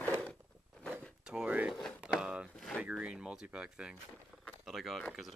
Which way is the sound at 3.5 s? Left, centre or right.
Centre.